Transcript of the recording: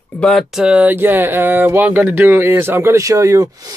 But what I'm going to do is I'm going to show you.